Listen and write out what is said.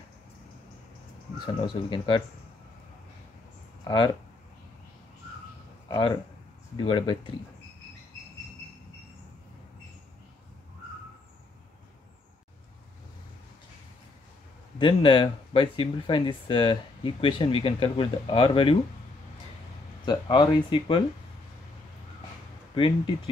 This one also we can cut. R, R divided by 3. Then by simplifying this equation, we can calculate the R value. So R is equal 23.